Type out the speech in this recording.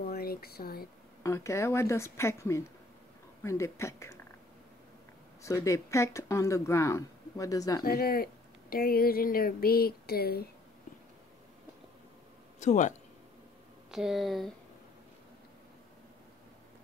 Warning sign. Okay, what does peck mean when they peck? So they pecked on the ground. What does that mean? They're using their beak to... To what? To...